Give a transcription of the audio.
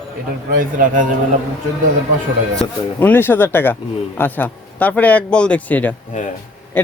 এটার প্রাইস রাখা যাবে না আপনার 14,500 টাকা। 19,000 টাকা। আচ্ছা, তারপরে এক বল দেখছি এটা। হ্যাঁ।